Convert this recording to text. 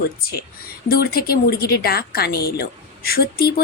হচ্ছে। দূর থেকে মুরগির ডাক কানে এলো। সত্যি।